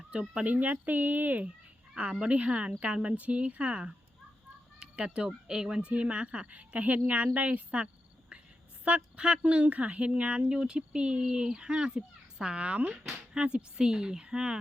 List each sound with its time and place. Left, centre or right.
0.1 s speech: centre
8.3 s a sound: right
8.8 s speech: centre